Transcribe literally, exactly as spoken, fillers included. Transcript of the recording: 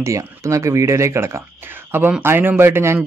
ചെയ്യാം. അപ്പം നമുക്ക് വീഡിയോയിലേക്ക് കടക്കാം. അപ്പം അതിനു മുമ്പായിട്ട് ഞാൻ